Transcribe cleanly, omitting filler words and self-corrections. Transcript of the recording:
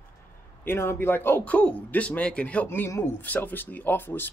You know, I'd be like, oh, cool. This man can help me move. Selfishly, awful as